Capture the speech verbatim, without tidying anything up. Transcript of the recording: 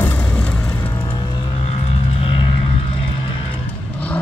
(no speech)